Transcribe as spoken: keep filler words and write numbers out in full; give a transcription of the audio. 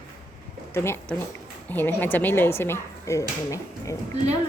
ตรงเนี้ยตรงเนี้ยเห็นไหมมันจะไม่เลยใช่ไหมเออเห็นไหมเออ แล้ว